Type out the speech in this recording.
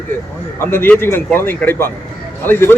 அந்த ஏஜுக்கு நாங்கள் குழந்தைங்க கிடைப்பாங்க. அதனால் இது.